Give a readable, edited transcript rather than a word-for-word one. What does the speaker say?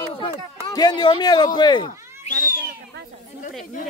¿Quién dio miedo, pues? ¿Sabe qué es lo que pasa? Siempre, mire.